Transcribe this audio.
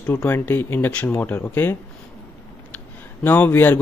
220 induction motor. Okay, now we are